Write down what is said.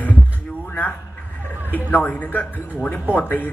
คิ้วนะ อีกหน่อยนึงก็ถึงหัวนี่โป้ตีน